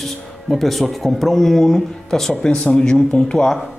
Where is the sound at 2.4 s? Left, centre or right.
Centre.